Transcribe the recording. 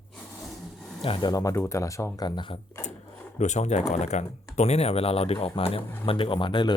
เดี๋ยวเรามาดูแต่ละช่องกันนะครับ ดูช่องใหญ่ก่อนละกัน ตรงนี้เนี่ยเวลาเราดึงออกมาเนี่ยมันดึงออกมาได้เลย